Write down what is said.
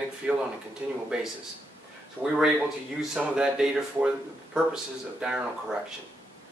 Field on a continual basis. So we were able to use some of that data for the purposes of diurnal correction.